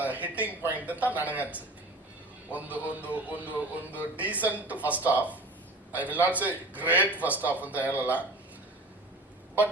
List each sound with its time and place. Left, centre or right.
0.0 s speech: right